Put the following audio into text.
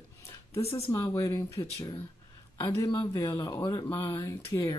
This is my wedding picture. I did my veil. I ordered my tiara.